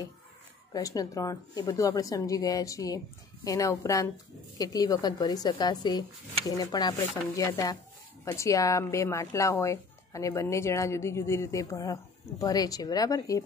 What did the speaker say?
પ્રશ્ન 3, એ બધું આપણે સમજી ગયા છીએ. એના ઉપરાંત કેટલી વખત ભરી શકાશે જેને પણ આપણે સમજ્યા હતા. પછી આ બે માટલા હોય અને બંને જણા જુદી જુદી રીતે ભરે છે, બરાબર? એ.